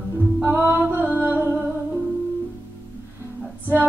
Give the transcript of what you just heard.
All the love I tell.